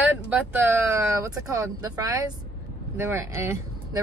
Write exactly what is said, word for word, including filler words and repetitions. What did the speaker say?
But the, what's it called? The fries, they were eh. They